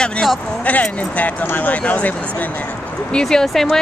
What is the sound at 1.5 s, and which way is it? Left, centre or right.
Speech, left.